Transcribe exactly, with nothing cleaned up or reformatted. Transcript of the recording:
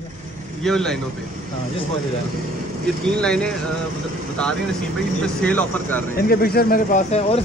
ये वाली लाइनों पे। हाँ, ये डिजाइन। ये तीन लाइनें बता रहे हैं नसीम भाई, इन पे सेल ऑफर कर रहे हैं। इनके पिक्चर मेरे पास है और।